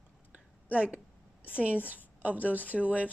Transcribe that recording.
Like scenes of those two waves.